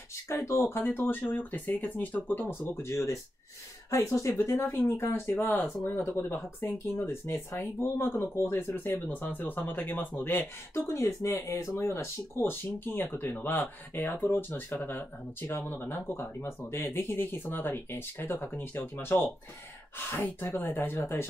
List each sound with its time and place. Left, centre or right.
0.5 s speech: left
2.7 s speech: left
4.4 s speech: left
10.9 s speech: left